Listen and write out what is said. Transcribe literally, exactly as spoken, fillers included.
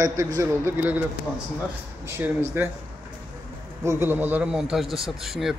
Gayet de güzel oldu. Güle güle kullansınlar. İş yerimizde bu uygulamaların montajda satışını yapıyoruz.